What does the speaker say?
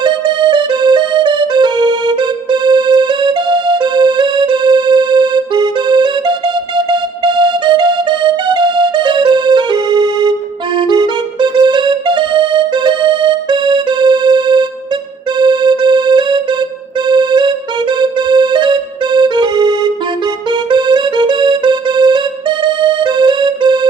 (no speech)